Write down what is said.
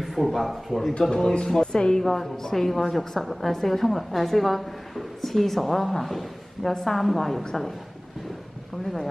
Four bath. Four. In total is four. 四個浴室，四個沖涼，四個廁所咯嚇，有三個係浴室嚟嘅。咁呢個有。